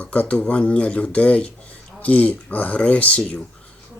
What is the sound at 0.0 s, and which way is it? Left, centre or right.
Speech, left.